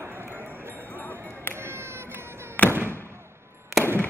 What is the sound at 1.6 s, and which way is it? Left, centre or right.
Cat, right.